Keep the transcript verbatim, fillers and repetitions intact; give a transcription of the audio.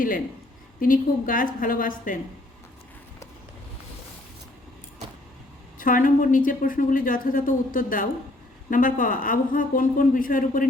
ছিলেন। তিনি খুব গাছ ভালোবাসতেন। ছয় নম্বর, নিচের প্রশ্নগুলি যথাযথ উত্তর দাও। নাম্বার ক, আবহাওয়া কোন কোন বিষয়ের উপরে?